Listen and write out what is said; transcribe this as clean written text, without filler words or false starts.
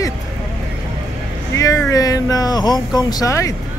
Here in Hong Kong side.